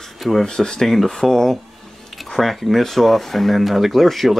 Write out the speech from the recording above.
To have sustained a fall, cracking this off, and then the Glareshield